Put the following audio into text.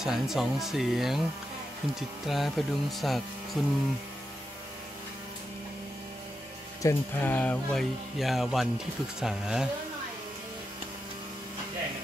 สารสองเสียง คุณจิตรา ผดุงศักดิ์ คุณ จันทา ไวยาวันที่ปรึกษา